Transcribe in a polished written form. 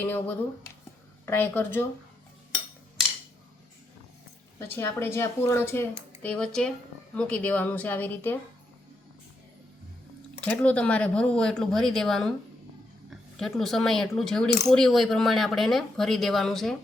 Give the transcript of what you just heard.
એવું બધું ટ્રાય કરજો. પછી આપણે જે આ પૂરણ છે તે વચ્ચે મૂકી દેવાનું છે આવી રીતે. જેટલું તમારે ભરવું હોય એટલું ભરી દેવાનું, જેટલું સમય એટલું, જેવડી પૂરી હોય એ પ્રમાણે આપણે એને ભરી દેવાનું છે.